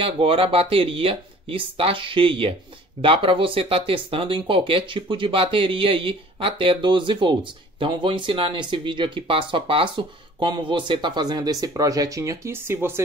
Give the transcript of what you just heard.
Agora a bateria está cheia. Dá para você estar testando em qualquer tipo de bateria aí até 12 volts. Então vou ensinar nesse vídeo aqui passo a passo como você está fazendo esse projetinho aqui. Se você